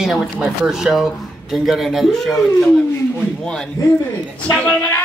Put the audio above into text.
I went to my first show. Didn't go to another show until I was 21.